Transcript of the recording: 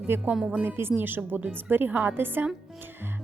В якому вони пізніше будуть зберігатися.